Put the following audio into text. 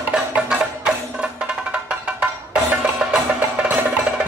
(no speech)